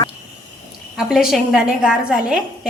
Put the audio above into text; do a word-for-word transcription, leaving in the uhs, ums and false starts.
आपले शेंगदाणे गार झाले.